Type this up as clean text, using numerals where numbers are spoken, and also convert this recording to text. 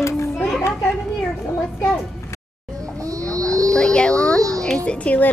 Put it back over here, so let's go. Will it go on? Or is it too little?